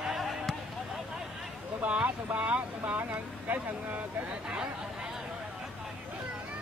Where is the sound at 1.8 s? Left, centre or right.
Right.